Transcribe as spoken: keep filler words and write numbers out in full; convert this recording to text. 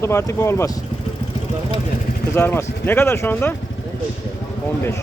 Artık bu olmaz. Kızarmaz yani. Kızarmaz. Ne kadar şu anda? on beş lira. on beş.